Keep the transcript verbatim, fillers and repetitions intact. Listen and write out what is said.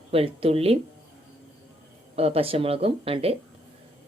വെളുത്തുള്ളിയും പച്ചമുളകും ഉണ്ട്.